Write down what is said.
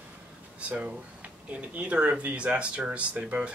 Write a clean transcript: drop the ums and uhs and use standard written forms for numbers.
So in either of these esters, they both